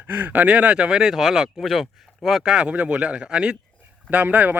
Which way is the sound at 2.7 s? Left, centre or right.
Right.